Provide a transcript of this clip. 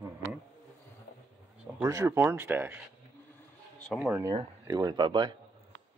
Mm-hmm. Where's your porn stash? Somewhere near. It went bye-bye?